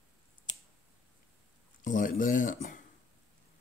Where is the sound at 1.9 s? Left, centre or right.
Left.